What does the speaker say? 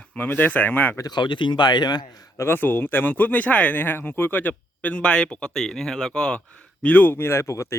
มันไม่ได้แสงมากก็จะเขาจะทิ้งใบใช่ไหมแล้วก็สูงแต่มังคุดไม่ใช่นี่ฮะมังคุดก็จะเป็นใบปกตินี่ฮะแล้วก็มีลูกมีอะไรปกติ